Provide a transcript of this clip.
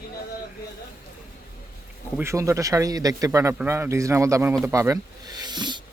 খুবই সুন্দর একটা শাড়ি দেখতে পারেন আপনারা, রিজনেবল দামের মধ্যে পাবেন।